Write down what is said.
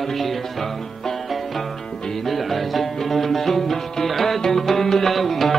شي خصام بين العازب والمزوج كي عادوا في الملاومة.